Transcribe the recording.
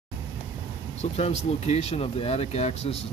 Sometimes the location of the attic access is